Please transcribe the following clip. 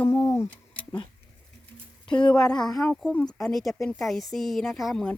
ชั่วโมงนะ ถือว่าถ้าเฮาคุ้มอันนี้จะเป็นไก่ซีนะคะ เหมือน